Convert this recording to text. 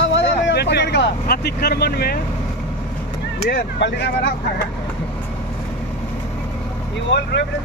अतिक्रमण में ये पलटीना बनाओ। ये ओल रोप।